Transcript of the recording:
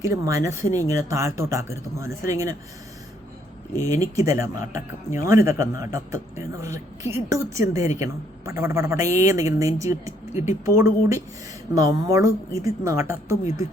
ഒരിക്കലും മനസ്സിനെ ഇങ്ങനെ താഴ്ത്തോട്ടാക്കരുത്. മനസ്സിനെ ഇങ്ങനെ എനിക്കിതെല്ലാം നടക്കും, ഞാനിതൊക്കെ നടത്തും എന്ന് പറഞ്ഞ കിടു ചിന്തയായിരിക്കണം. പടപട പടപടേന്നിങ്ങനെ നെഞ്ചി ഇടിപ്പോടുകൂടി നമ്മൾ ഇത് നടത്തും, ഇത്.